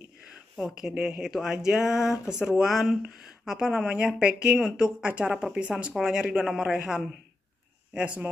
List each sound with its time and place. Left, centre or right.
0.6 s a woman's voice: centre
7.9 s speech: centre